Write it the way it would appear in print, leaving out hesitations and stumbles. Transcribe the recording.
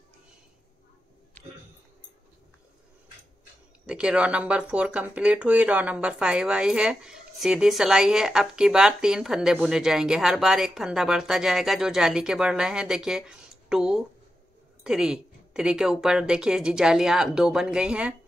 देखिए रो number 4 complete हुई, रो number 5 आई है, सीधी सिलाई है। अब की बार 3 फंदे बुने जाएंगे, हर बार एक फंदा बढ़ता जाएगा जो जाली के बढ़ रहे हैं। देखिए 2 3, 3 के ऊपर देखिए जी जालियां 2 बन गई हैं।